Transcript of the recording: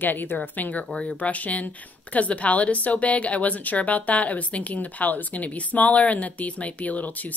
Get either a finger or your brush in. Because the palette is so big, I wasn't sure about that. I was thinking the palette was going to be smaller and that these might be a little too